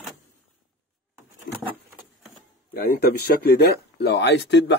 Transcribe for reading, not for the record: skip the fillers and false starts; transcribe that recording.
يعني انت بالشكل ده لو عايز تذبح.